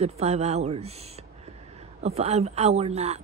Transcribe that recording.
Good 5 hours. A 5-hour nap.